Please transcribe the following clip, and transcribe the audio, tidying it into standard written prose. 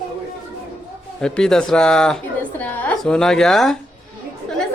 Happy Dussehra. Dussehra. सोना घ्या. सोना.